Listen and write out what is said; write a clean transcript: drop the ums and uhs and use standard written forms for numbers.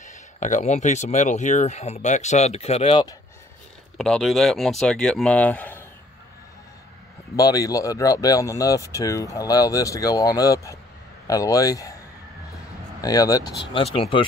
I got one piece of metal here on the back side to cut out, but I'll do that once I get my body dropped down enough to allow this to go on up out of the way. And yeah, that's going to push.